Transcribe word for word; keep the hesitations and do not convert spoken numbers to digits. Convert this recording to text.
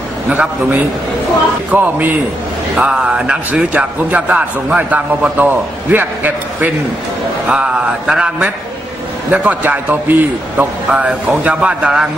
นะครับตรงนี้ ก็มี หนังสือจากกรมเจ้าท่าส่งให้ทางอบตเรียกเก็บเป็น ตารางเมตร แล้วก็จ่ายต่อปีตกของชาวบ้านตาราง